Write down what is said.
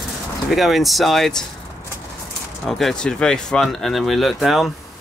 So if we go inside, I'll go to the very front and then we look down.